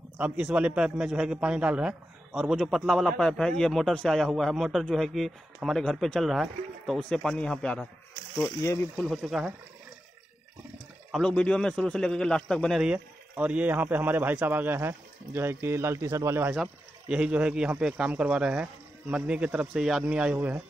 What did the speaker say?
अब इस वाले पाइप में जो है कि पानी डाल रहे हैं और वो जो पतला वाला पाइप है ये मोटर से आया हुआ है। मोटर जो है कि हमारे घर पे चल रहा है तो उससे पानी यहाँ पे आ रहा है। तो ये भी फुल हो चुका है। आप लोग वीडियो में शुरू से लेकर के लास्ट तक बने रहिए। और ये यहाँ पे हमारे भाई साहब आ गए हैं, जो है कि लाल टी शर्ट वाले भाई साहब, यही जो है कि यहाँ पे काम करवा रहे हैं। मदनी की तरफ से ये आदमी आए हुए हैं।